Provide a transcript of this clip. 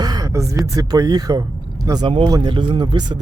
Звідси поїхав на замовлення, людину висадив.